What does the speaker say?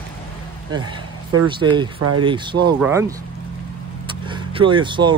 Thursday, Friday, slow runs. It's really a slow